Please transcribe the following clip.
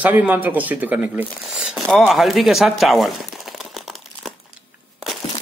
सभी मंत्र को सिद्ध करने के लिए। और हल्दी के साथ चावल।